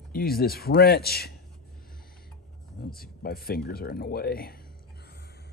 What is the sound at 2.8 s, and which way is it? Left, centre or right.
Speech, left.